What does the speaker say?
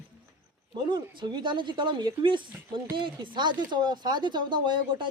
म्हणून संविधानाची कलम 21 म्हणते की 6 ते 14 वयोगटात.